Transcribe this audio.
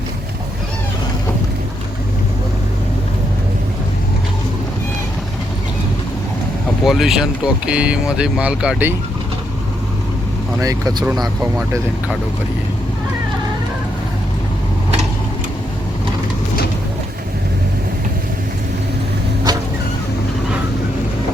આ પોલ્યુશન ટોકીમાંથી માલ કાઢી અને એ કચરો નાખવા માટે થઈને ખાડો કરીએ.